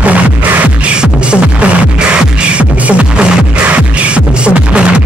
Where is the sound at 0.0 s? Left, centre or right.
Right.